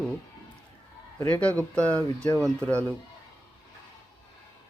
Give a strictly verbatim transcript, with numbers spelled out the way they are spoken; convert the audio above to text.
Rekha Gupta విద్యావంతురాలు.